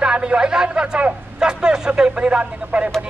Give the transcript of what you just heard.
हामी यो ऐलान गर्छौँ, जस्तो सुकै बलिदान दिनु परे पनि।